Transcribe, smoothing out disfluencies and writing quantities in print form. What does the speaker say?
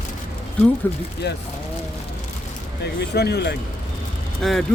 250. Yes. Like which one you like? အဲ